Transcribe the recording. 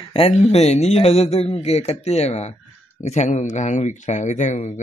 An me ni ha tum ke ka te ma. U Thang Bung ka hang bik tha, U Thang Bung.